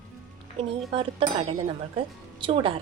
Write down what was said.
ഇനി ഈ വറുത്ത കടല നമ്മൾക്ക് ചൂടാറി.